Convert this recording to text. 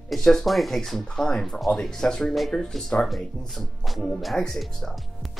It's just going to take some time for all the accessory makers to start making some cool MagSafe stuff.